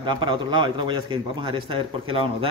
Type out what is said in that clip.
Dan para otro lado, hay otras huellas que vamos a ver esta, a ver por qué lado nos da.